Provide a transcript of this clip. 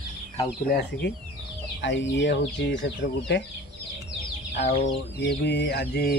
ଖାଉଥିଲେ ଆସିକି। ଆଉ ଇଏ ହେଉଛି ସେଥିରୁ ଗୋଟେ। ଆଉ ଇଏ ବି ଆଜି।